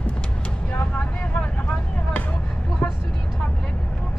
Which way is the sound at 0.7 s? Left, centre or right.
Left.